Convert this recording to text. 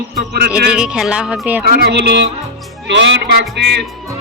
এদিকে খেলা হবে এখন। তারা হলো নয়ন বাগদি।